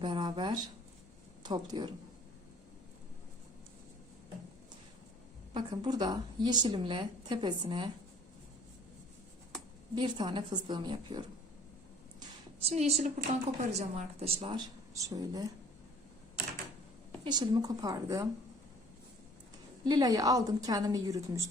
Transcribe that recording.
Beraber topluyorum. Bakın burada yeşilimle tepesine bir tane fıstığımı yapıyorum. Şimdi yeşili buradan koparacağım arkadaşlar. Şöyle. Yeşilimi kopardım. Lilayı aldım, kendimi yürütmüştüm.